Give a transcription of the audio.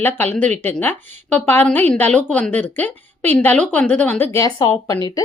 நல்லா கலந்து விட்டுங்க. இப்போ பாருங்கள், இந்த அளவுக்கு வந்து இருக்குது. இப்போ இந்த அளவுக்கு வந்தது வந்து கேஸ் ஆஃப் பண்ணிவிட்டு.